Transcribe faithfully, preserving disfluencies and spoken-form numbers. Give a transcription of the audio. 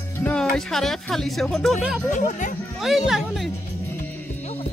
नै साराया खालिसो। हरदो हरदो आब' हरदो। ओइ लाय हनै।